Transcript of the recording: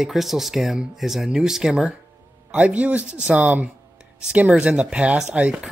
CrystalSkim is a new skimmer. I've used some skimmers in the past. I